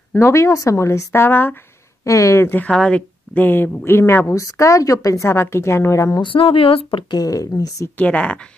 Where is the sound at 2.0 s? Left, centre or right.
Left.